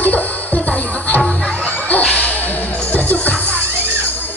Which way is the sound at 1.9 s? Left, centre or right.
Left.